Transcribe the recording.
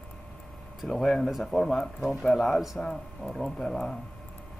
Si lo juegan de esa forma, rompe a la alza o rompe a la.